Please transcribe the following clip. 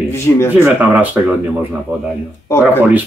W zimie. W zimie tam raz w tygodniu można podać. No. Okej. Propolis.